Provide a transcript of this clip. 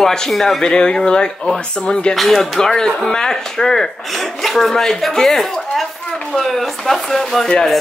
Watching that video, you were like, oh, someone get me a garlic masher for my gift. It was so effortless. That's it. Like, yeah,